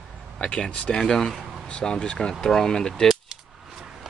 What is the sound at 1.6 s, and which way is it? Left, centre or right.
Speech, centre.